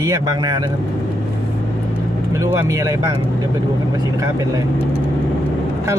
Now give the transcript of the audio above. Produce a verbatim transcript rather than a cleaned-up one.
แยกบางนานะครับ ไม่รู้ว่ามีอะไรบ้าง เดี๋ยวไปดูกันว่าสินค้าเป็นอะไร ถ้า